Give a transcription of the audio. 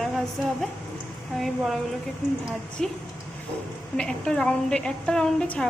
ভাজতে হবে। আমি বড়াগুলোকে এখন ভাজছি, মানে একটা রাউন্ডে।